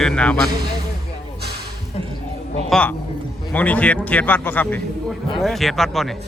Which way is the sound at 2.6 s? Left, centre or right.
Centre.